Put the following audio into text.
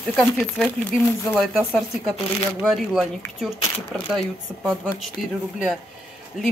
Конфет своих любимых взяла. Это ассорти, которые я говорила. Они в пятерочке продаются по 24 рубля.